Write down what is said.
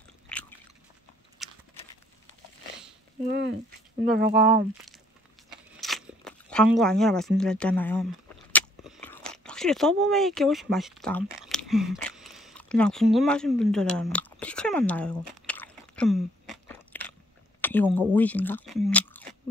근데 제가 광고 아니라 말씀드렸잖아요. 확실히 서브웨이 게 훨씬 맛있다. 그냥 궁금하신 분들은 피클 맛 나요, 이거. 좀 이건가? 오이지인가?